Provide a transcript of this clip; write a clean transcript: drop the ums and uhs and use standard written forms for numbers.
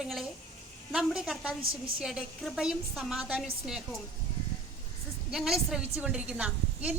നിങ്ങളെ നമ്മുടെ കർത്താവ് ഈശോമിശിഹായുടെ കൃപയും സമാധാനവും സ്നേഹവും ഞങ്ങളെ ശ്രവിച്ചുകൊണ്ടിരിക്കുന്ന.